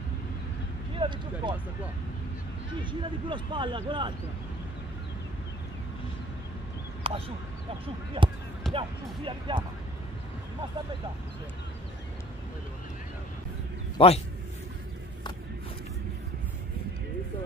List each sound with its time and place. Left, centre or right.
0.9 s speech: right
2.8 s speech: centre
7.0 s speech: right
13.9 s a man's voice: left